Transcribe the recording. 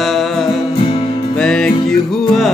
मैं क्यों हुआ।